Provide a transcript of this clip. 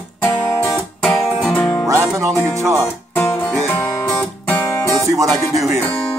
Rapping on the guitar. Yeah. Let's see what I can do here.